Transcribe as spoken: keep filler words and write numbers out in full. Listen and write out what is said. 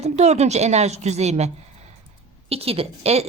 Dördüncü enerji düzeyime iki de e,